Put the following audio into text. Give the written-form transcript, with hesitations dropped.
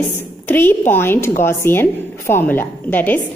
3-point Gaussian formula. That is,